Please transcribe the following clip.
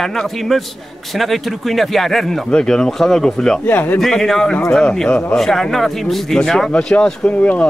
Ceɛlen-aɣ times, kksen-aɣ itrikuyen ɣef yiɛrar-nneɣ. Dagi, lemqam ag ufella. Dihina, lemqam-nni. Ceɛlen-aɣ times dinna. Mačči ɣas kunwi,